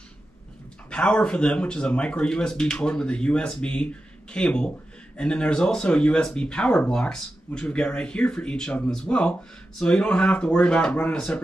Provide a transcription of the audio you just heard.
Power for them, which is a micro USB cord with a USB cable. And then there's also USB power blocks, which we've got right here for each of them as well. So you don't have to worry about running a separate